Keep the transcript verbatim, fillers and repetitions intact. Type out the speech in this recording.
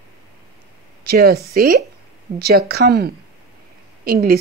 ज से जख्म। इंग्लिश।